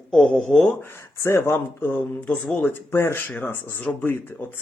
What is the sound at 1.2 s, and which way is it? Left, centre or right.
Speech, left.